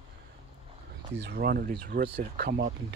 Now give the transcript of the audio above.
These roots that have come up and